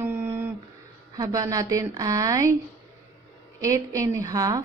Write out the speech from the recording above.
Yung haba natin ay 8.5.